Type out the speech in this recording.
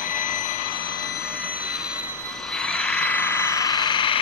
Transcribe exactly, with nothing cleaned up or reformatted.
(no speech)